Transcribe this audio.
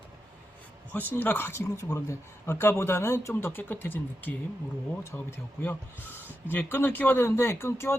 훨씬이라고 하기는 좀 그런데 아까보다는 좀 더 깨끗해진 느낌으로 작업이 되었고요. 이게 끈을 끼워야 되는데 끈 끼워야